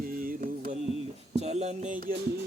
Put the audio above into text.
ಇರುವಲ್ಲಿ ಚಲನೆಯಲ್ಲಿ.